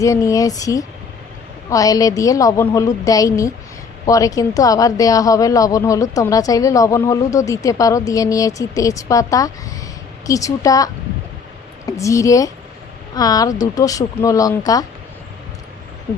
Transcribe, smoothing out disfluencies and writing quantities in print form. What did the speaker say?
নিয়েছি অয়েলে দিয়ে, লবণ হলুদ দেয়নি, পরে কিন্তু আবার দেওয়া হবে লবণ হলুদ। তোমরা চাইলে লবণ হলুদও দিতে পারো। দিয়ে নিয়েছি তেজপাতা, কিছুটা জিরে আর দুটো শুকনো লঙ্কা।